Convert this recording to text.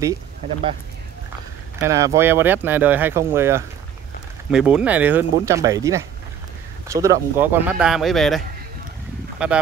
Tí 230. Hay là Voyage Everest này đời 2014 này thì hơn 470 tí này. Số tự động có con Mazda mới về đây. Mazda.